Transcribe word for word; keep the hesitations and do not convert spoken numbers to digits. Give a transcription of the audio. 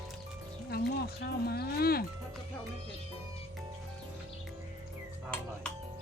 เอาหม้อข้าวมา ผัดกะเพราไม่เผ็ดเลย ข้าวอร่อย